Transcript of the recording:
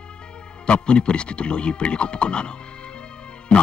తప్పని పరిస్థితుల్లో ఈ పెళ్లి కొప్పుకున్నాను. నా